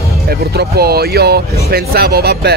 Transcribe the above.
E purtroppo io pensavo, vabbè,